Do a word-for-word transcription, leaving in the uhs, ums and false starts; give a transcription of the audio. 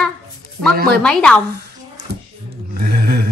Mất mười mấy đồng.